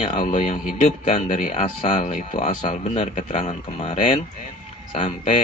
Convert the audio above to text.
Allah yang hidupkan dari asal, itu asal benar keterangan kemarin, sampai.